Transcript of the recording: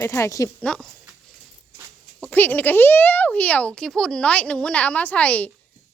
ไปถ่ายคลิปเนาะ บักพริกนี่ก็เหี่ยวเหี่ยว ขี้ฝุ่นน้อยหนึ่งมื้อน่ะเอามาใส่